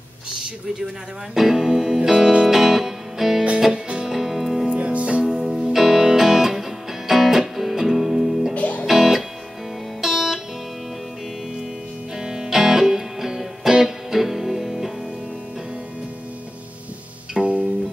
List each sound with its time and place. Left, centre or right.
1.3 s speech: centre
2.0 s music: centre
4.6 s music: right; by 8.5 s centre
8.5 s music: left
8.8 s music: centre
12.2 s music: centre
17.4 s music: right